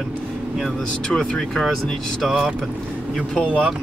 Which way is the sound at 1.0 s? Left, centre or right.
Centre.